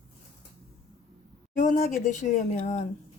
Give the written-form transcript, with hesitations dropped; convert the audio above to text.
시원하게 드시려면.